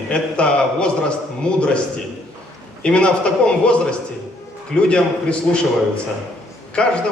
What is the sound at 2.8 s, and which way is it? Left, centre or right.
A man's voice, centre.